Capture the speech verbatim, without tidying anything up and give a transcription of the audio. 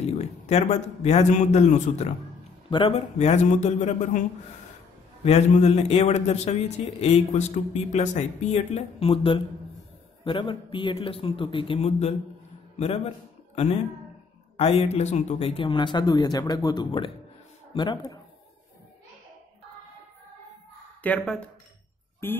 હોય. ત્યારબાદ વ્યાજ મુદ્દલનું સૂત્ર, બરાબર? વ્યાજ મુદ્દલ બરાબર હું વ્યાજ મુદ્દલને એ વડે દર્શાવીએ છીએ, A equals to P plus I. P એટલે મુદ્દલ, બરાબર? પી એટલે શું? તો કે મુદ્દલ, બરાબર? અને આઈ એટલે શું? તો કે હમણાં સાદું વ્યાજ આપણે ગોતવું પડે, બરાબર? ત્યારબાદ પી.